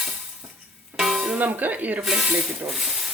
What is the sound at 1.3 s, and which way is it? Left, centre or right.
Speech, right.